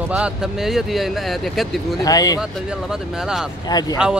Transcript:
Todobaatameeyadii ayna ahayd kadib weliba 72-dii meelahaas. Aad iyo aad.